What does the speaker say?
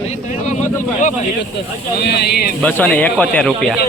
271 રૂપિયા.